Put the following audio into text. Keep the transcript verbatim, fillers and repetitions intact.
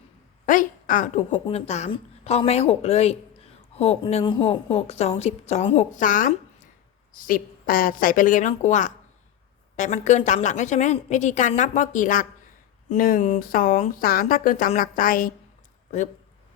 เอ้ยอ่าถูกหกคูณสามทองไม่หกเลย หกหนึ่งหกหกสองสิบสองหกสาม สิบแปดใส่ไปเลยไม่ต้องกลัว แต่มันเกินสามหลักแล้วใช่ไหมวิธีการนับว่ากี่หลัก หนึ่งสองสามถ้าเกินสามหลักใจ ปึ๊บ